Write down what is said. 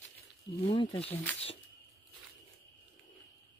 Muita gente.